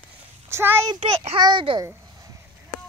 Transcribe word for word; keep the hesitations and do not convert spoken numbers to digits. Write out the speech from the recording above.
Try a bit harder.